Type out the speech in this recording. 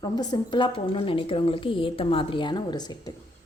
ரொம்ப சிம்பிளாக போடணும்னு நினைக்கிறவங்களுக்கு ஏற்ற மாதிரியான ஒரு செட்டு.